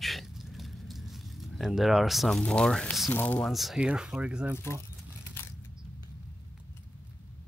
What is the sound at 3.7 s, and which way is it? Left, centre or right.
Speech, centre.